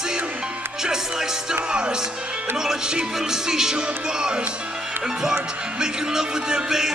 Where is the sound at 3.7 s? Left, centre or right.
Right.